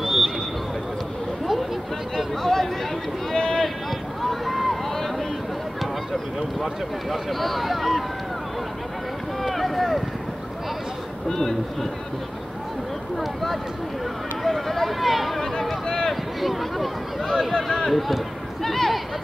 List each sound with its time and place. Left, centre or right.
0.0 s a sound: centre
2.4 s speech: centre
3.3 s a sound: left
4.2 s run: centre
6.6 s speech: centre
9.4 s boat: centre
11.2 s speech: centre
13.2 s speech: centre
17.3 s speech: centre
17.9 s speech: centre